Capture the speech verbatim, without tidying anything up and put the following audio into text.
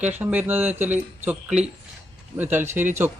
Location വരുന്നത് വെച്ചാൽ ചൊക്ലി, തലശ്ശേരി. ചൊ.